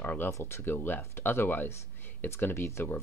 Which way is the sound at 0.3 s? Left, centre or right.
Left.